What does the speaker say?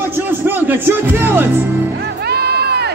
Кончилась пленка, что делать?